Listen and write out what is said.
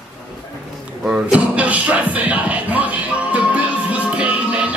Stressing, I had money. The bills was paid, man.